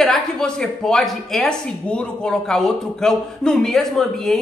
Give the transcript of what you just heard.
Será que você pode, é seguro colocar outro cão no mesmo ambiente?